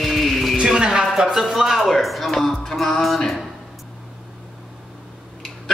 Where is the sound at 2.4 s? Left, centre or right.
Centre.